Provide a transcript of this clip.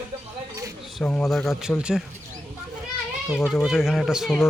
চং বাঁধার কাজ চলছে। তো গত বছর এখানে একটা 16।